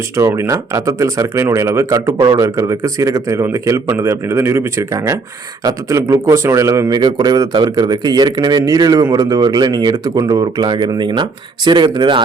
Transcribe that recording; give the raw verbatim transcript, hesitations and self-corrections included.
குடிச்சிட்டோம் அப்படின்னா ரத்தத்தில் சர்க்கரையினுடைய அளவு கட்டுப்பாடோடு இருக்கிறதுக்கு சீரகத்தண்ணீர் வந்து ஹெல்ப் பண்ணுது அப்படின்றத நிரூபிச்சிருக்காங்க. ரத்தத்தில் குளுக்கோஸினுடைய அளவு மிக குறைவதை தவிர்க்கிறதுக்கு ஏற்கனவே நீரிழிவு மருந்துவர்களை நீங்கள் எடுத்துக்கொண்டவர்களாக இருந்தீங்கன்னா சீரகத்தண்ணீரை.